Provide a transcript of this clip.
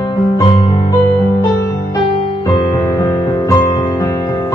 (no speech)